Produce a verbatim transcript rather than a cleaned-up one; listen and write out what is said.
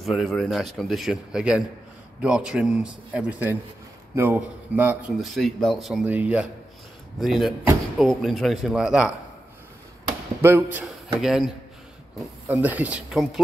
Very, very nice condition. Again, door trims, everything. No marks on the seat belts on the, uh, the inner openings or anything like that. Boot, again, and it's complete.